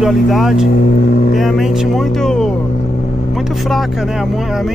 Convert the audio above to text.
Dualidade tem a mente muito, muito fraca, né? A